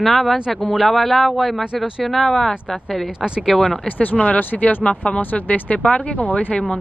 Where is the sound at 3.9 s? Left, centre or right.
Left.